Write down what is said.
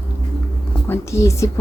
วันที่